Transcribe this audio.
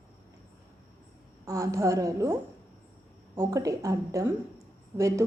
ఆధారాలు: 1 అడ్డం.